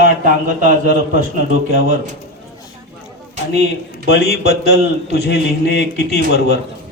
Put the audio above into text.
टांगता जर प्रश्न डोक्यावर आणि बळीबद्दल तुझे लिहिणे किती वरवर.